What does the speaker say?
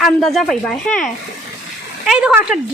আন্দাজা পাইবা। হ্যাঁ, এই দেখো একটা।